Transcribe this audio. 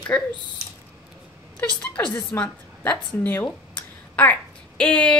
There's stickers this month. That's new. All right.